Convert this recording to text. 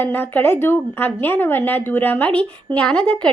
ಕಳೆದು ಅಜ್ಞಾನವನ್ನು ದೂರ ಮಾಡಿ ಜ್ಞಾನದ ಕಡೆ.